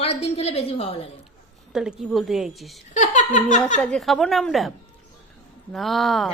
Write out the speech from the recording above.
পরের দিন খেলে বেশি ভালো লাগে। তাহলে কি বলতে চাইছিস, চিংড়ি মাছটা আজকে খাবো না আমরা? না।